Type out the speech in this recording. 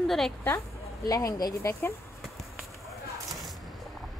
সুন্দর একটা লেহেঙ্গা, এই যে দেখেন।